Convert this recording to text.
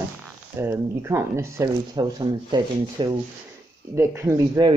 You can't necessarily tell someone's dead until there can be very